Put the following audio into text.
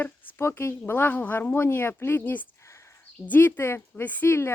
Спокій, благо, гармонія, плідність, діти, весілля.